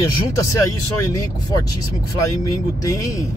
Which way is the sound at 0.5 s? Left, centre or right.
Centre.